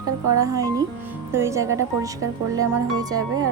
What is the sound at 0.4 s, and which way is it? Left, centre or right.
Speech, centre.